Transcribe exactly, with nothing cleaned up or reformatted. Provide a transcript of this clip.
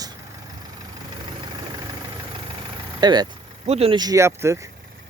Evet, bu dönüşü yaptık.